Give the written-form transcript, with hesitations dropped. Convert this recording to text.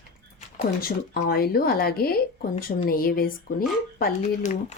కొంచెం ఆయిల్ అలాగే కొంచెం నెయ్యి వేసుకుని పల్లీలు.